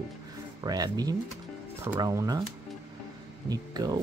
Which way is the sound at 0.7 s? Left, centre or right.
Centre.